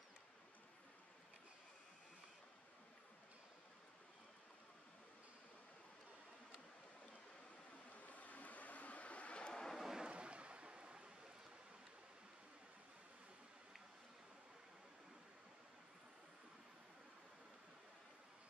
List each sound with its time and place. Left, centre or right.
7.9 s vehicle: left
9.5 s vehicle: centre
9.9 s a sound: right